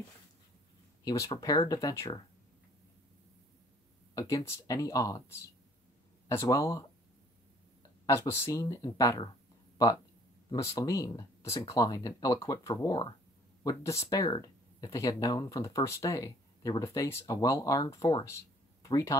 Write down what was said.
He was prepared to venture against any odds, as well as was seen in Badr, but the Muslimeen, disinclined and ill-equipped for war, would have despaired if they had known from the first day they were to face a well-armed force 3 times.